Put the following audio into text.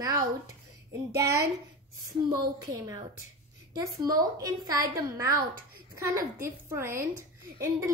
Mouth, and then smoke came out. The smoke inside the mouth is kind of different. In the